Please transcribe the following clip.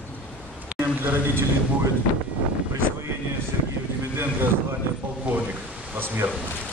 Для родителей будет присвоение Сергею Демиденко звания полковник посмертно.